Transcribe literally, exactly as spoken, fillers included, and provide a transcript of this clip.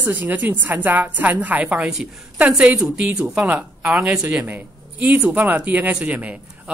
S 型的菌残渣残骸放在一起，但这一组第一组放了 R N A 水解酶，一组放了 D N A 水解酶。